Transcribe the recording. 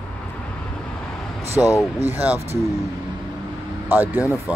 So we have to identify.